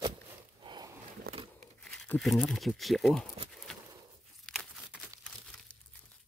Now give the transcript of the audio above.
คือเป็นลำเขียวๆ